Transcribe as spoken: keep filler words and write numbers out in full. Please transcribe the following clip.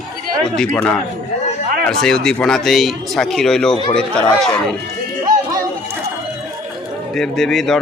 উদ্দীপনা। আর সেই উদ্দীপনাতেই সাক্ষী রইল ভোরের তারা চ্যানেল। দেবদেবী।